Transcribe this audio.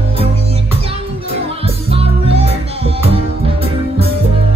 You can go on forever.